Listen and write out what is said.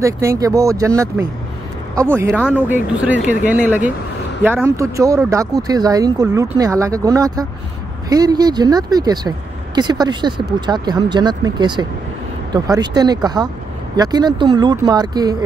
देखते हैं कि वो जन्नत में। अब वो हैरान हो गए, एक दूसरे के कहने लगे यार हम तो चोर और डाकू थे, ज़ायरीन को लूटने, हालांकि गुनाह था, फिर ये जन्नत में कैसे? किसी फरिश्ते से पूछा कि हम जन्नत में कैसे? तो फरिश्ते ने कहा यकीनन तुम लूट मार के।